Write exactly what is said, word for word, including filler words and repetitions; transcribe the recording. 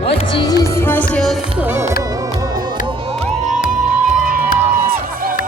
어찌 사셨소?